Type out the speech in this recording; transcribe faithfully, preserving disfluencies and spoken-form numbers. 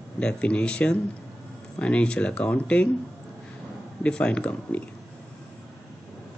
Definition, financial accounting, define company.